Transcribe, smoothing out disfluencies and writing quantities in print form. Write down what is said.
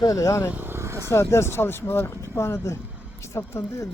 Böyle yani mesela ders çalışmalar kütüphanede kitaptan değil.